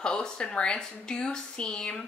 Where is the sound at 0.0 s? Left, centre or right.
Centre.